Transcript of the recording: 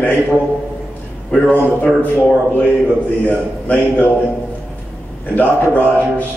In April, we were on the third floor, I believe, of the main building, and Dr. Rogers